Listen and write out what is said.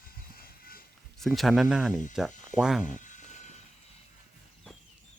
ซึ่งชั้นด้านหน้านี่จะกว้าง